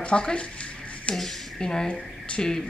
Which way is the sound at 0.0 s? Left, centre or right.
Left.